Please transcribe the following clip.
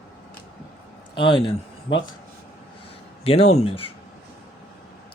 Aynen. Bak. Gene olmuyor.